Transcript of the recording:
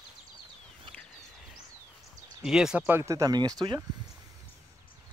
¿Y esa parte también es tuya?